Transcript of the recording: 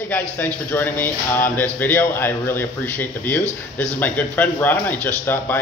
Hey guys, thanks for joining me on this video. I really appreciate the views. This is my good friend Ron. I just stopped by.